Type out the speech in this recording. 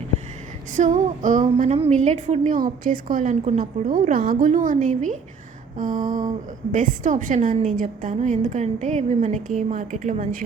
So మనం millet ఫుడ్ని opt చేసుకోవాలనుకున్నప్పుడు రాగులు అనేవి బెస్ట్ ఆప్షన్ అని నేను చెప్తాను. ఎందుకంటే ఇవి మనకి మార్కెట్లో మంచిగా.